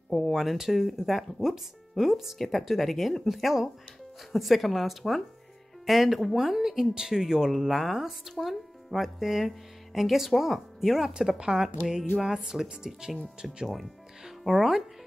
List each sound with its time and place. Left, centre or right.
0.3 s speech: centre
7.5 s speech: centre
11.1 s speech: centre
13.7 s speech: centre